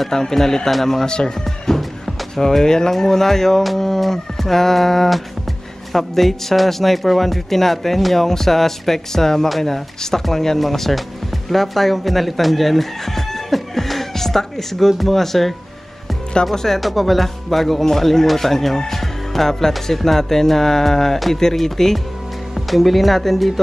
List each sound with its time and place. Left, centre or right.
0.1 s speech: centre
1.0 s speech: left
1.8 s speech: centre
16.5 s speech: centre